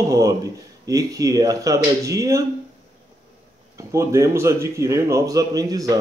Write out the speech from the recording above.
Hobby e que a cada dia podemos adquirir novos aprendizados.